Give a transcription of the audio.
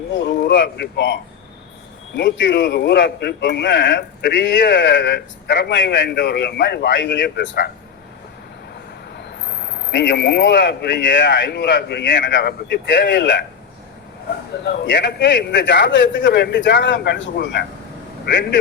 300 ஊரா பிரிப்போம், 120 ஊரா பிரிப்போம்னு பெரிய திறமை வாய்ந்தவர்கள் மாதிரி வாய் வழியே பேசுறாங்க. நீங்க 300ஆ பிரிங்க, 500ஆ பிரிங்க, எனக்கு அதை பத்தி தேவையில்லை. எனக்கு இந்த ஜாதகத்துக்கு 2 ஜாதகம் கணிச்சு கொடுங்க. 2.